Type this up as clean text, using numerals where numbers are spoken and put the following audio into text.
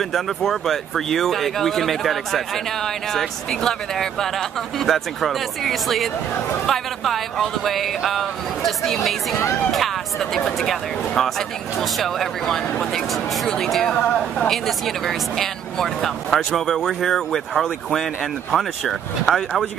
Been done before, but for you, we can make that exception. I know. Six? Be clever there, but that's incredible. No, seriously, 5 out of 5 all the way. Just the amazing cast that they put together. Awesome. I think will show everyone what they truly do in this universe and more to come. All right, Schmoeville, we're here with Harley Quinn and the Punisher. How would you